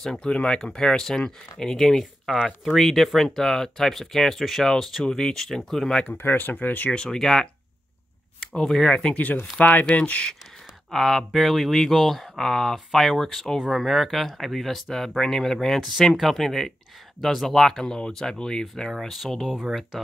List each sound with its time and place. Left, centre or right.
0.2 s speech: left
6.1 s speech: left
6.6 s speech: left
6.9 s speech: centre
9.1 s speech: left
10.9 s speech: centre
13.6 s speech: centre
13.8 s speech: centre
18.9 s speech: centre